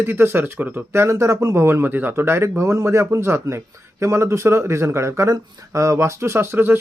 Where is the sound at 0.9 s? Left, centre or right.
Right.